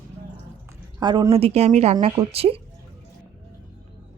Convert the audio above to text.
আর অন্যদিকে আমি রান্না করছি।